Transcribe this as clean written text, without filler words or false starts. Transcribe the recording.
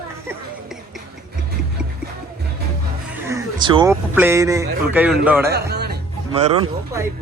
ചോപ്പ് പ്ലെയിന് full കൈ ഉണ്ടോ അവിടെ? മെറൂൺ.